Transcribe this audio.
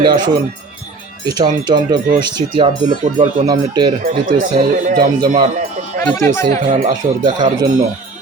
আসুন ঈশান চন্দ্র ঘোষ স্মৃতি আব্দুল ফুটবল টুর্নামেন্টের দ্বিতীয় জমজমাট দ্বিতীয় সেমিফাইনাল আসর দেখার জন্য।